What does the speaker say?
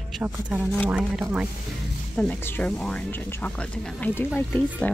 Chocolates, I don't know why I don't like the mixture of orange and chocolate together. I do like these though.